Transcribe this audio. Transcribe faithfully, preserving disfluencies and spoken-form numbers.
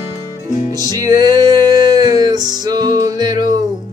And she is so little.